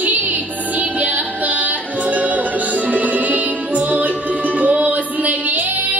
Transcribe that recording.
Себя, хороший мой, поздно.